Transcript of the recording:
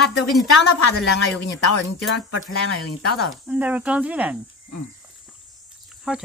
都给你长到帕子了，俺又给你倒了，你今天不出来，俺又给你倒倒。你这是刚起来。嗯，好吃。